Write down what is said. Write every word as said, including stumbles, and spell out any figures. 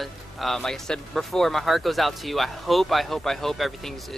Um, like I said before, my heart goes out to you. I hope, I hope, I hope everything's